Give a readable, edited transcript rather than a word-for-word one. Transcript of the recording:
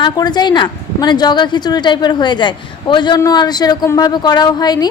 করে যাই না, মানে জগা খিচুড়ি টাইপের হয়ে যায়, ওই জন্য আর সেরকমভাবে করাও হয়নি।